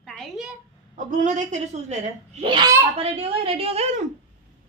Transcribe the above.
और ब्रूनो देख तेरे शूज ले रहे हैं। पापा रेडी हो गए? रेडी हो गए तुम?